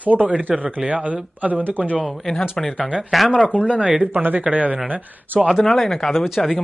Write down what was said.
Photo editor இருக்கு இல்லையா, அது வந்து கொஞ்சம் என்ஹான்ஸ் பண்ணியிருக்காங்க. கேமராக்குள்ள நான் எடிட் பண்ணதே கிடையாது நான். ஸோ அதனால எனக்கு அதை வச்சு அதிகமாக.